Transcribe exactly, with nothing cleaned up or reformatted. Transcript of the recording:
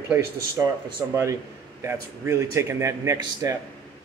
Place to start for somebody that's really taking that next step.